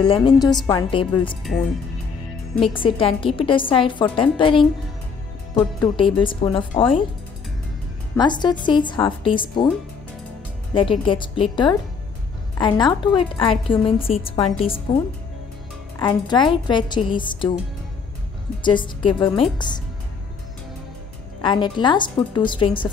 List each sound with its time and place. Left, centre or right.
0.0 s a woman's voice: centre
2.7 s a woman's voice: centre
8.2 s a woman's voice: centre
10.7 s a woman's voice: centre
16.0 s a woman's voice: centre
18.6 s a woman's voice: centre
21.4 s a woman's voice: centre